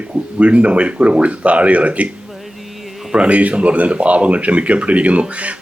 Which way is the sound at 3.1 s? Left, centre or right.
Right.